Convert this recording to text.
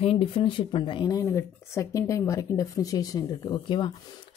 Differentiate பண்ணுறேன், ஏன்னா எனக்கு செகண்ட் டைம் வரைக்கும் டிஃப்ரென்ஷியேஷன் இருக்குது, ஓகேவா?